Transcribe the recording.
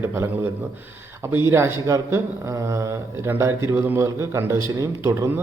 ഫലങ്ങൾ വരുന്നത്. അപ്പോൾ ഈ രാശിക്കാർക്ക് 2020 മുതൽക്ക് കണ്ടകശനിയും തുടർന്ന്